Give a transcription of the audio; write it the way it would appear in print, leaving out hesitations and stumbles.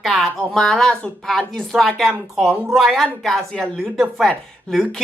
กาศออกมาล่าสุดผ่านอินสตาแกรมของไรอันกาเซียหรือ The Flash หรือ